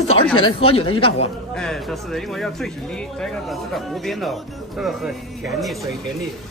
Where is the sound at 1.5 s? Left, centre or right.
Centre.